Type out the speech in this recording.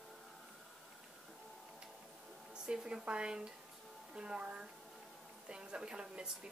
Let's see if we can find any more things that we kind of missed before.